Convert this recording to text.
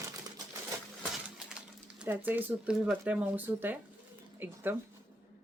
त्याचंही सूत तुम्ही बघताय, मऊसूत आहे एकदम.